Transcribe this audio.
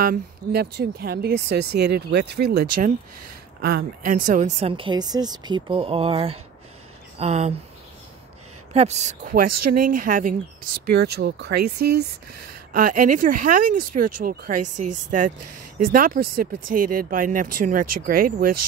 Neptune can be associated with religion. And so in some cases, people are perhaps questioning, having spiritual crises. And if you're having a spiritual crisis that is not precipitated by Neptune retrograde, which